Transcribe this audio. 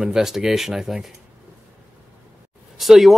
Investigation, I think. So you